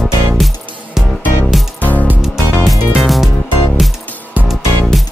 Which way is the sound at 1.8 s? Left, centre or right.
Left.